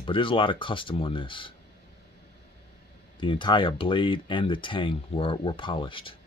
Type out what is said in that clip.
But there's a lot of custom on this. The entire blade and the tang were polished.